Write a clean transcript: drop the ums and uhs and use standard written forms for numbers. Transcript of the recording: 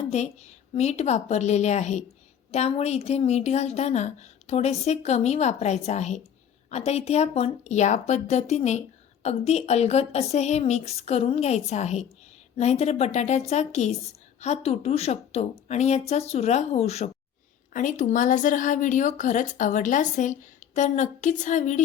मध्ये मीठ वापरलेले आहे, त्यामुळे इथे मीठ घालताना थोडेसे कमी वापरायचं आहे. आता इथे आपण या पद्धतीने अगदी अलगद असे हे मिक्स करून घ्यायचं आहे, नाहीतर बटाट्याचा किस हा तुटू शकतो आणि याचा चुरा होऊ शकतो. आणि तुम्हाला जर हा व्हिडिओ खरंच आवडला असेल तर नक्कीच हा व्हिडिओ.